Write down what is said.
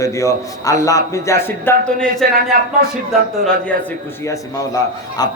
দিও। আল্লাহ, আপনি যা সিদ্ধান্ত নিয়েছেন আমি আপনার সিদ্ধান্ত রাজি আছি, খুশি আছি মাওলা।